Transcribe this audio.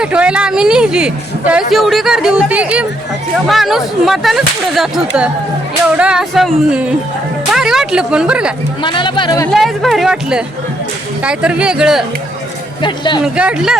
भेटवायला आम्ही नेली त्यावेळेस एवढी गर्दी होती की माणूस मतानच पुढे जात होतं. एवढं असं भारी वाटलं पण बरं का. मनाला बरं वाटलं. लयच भारी वाटलं, काय तर वेगळं घडलं. घडलं.